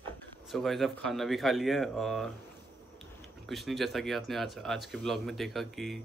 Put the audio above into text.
So guys अब खाना भी खा लिया है और कुछ नहीं, जैसा कि आपने आज के व्लॉग में देखा कि।